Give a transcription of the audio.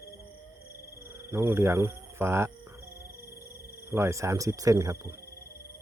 น้องเหลืองฟ้า130 เส้นครับผม